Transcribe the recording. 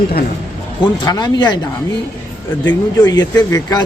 থানা? কোন থানা আমি জানি না, আমি দেখলাম যে ওই ইয়েতে লেখা।